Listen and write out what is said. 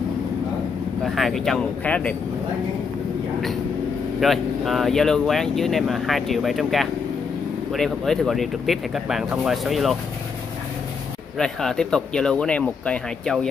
Và hai cái chân khá đẹp. Rồi, giao lưu quá dưới này mà 2.700.000. Qua đây hợp ý thì gọi điện trực tiếp thì các bạn thông qua số Zalo. Rồi, tiếp tục giao lưu của anh em một cây hải châu.